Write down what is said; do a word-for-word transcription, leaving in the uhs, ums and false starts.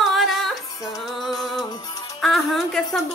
Coração. Arranca essa